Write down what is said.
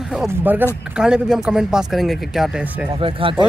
Burger खाने पे भी हम कमेंट पास करेंगे कि क्या टेस्ट है। और फिर खाते।